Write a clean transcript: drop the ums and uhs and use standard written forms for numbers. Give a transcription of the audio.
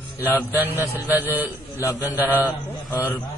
Lockdown में असल बात लॉकडाउन रहा और।